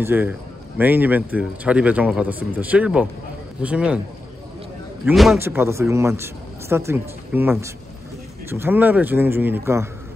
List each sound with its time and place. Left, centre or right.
0.0 s speech: centre
5.0 s speech: centre